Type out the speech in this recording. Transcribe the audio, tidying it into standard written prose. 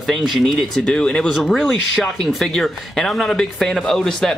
Things you need it to do, and it was a really shocking figure, and I'm not a big fan of Otis that